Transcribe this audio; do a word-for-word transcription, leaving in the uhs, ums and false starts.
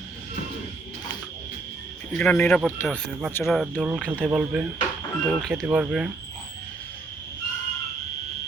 এখানে নিরাপত্তা আছে, বাচ্চারা দোল খেলতে পারবে, দোল খেতে পারবে।